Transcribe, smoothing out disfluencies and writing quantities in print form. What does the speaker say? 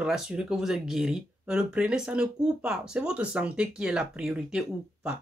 Rassuré que vous êtes guéri, reprenez, ça ne court pas. C'est votre santé qui est la priorité ou pas.